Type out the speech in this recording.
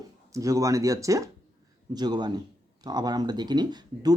যোগবাণী দিয়ে হচ্ছে যোগবাণী। তো আবার আমরা দেখে নিই।